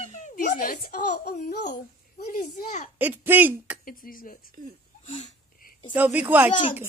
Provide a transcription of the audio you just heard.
These nuts. Oh no. What is that? It's pink. It's these nuts. So be quiet, Chica.